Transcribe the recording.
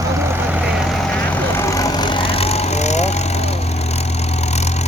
โอ้